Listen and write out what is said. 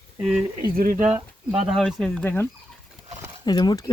এই জুড়িটা বাঁধা হয়েছে, এই যে দেখেন, এই যে মুটকি।